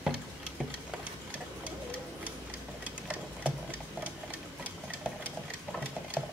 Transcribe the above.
(no speech)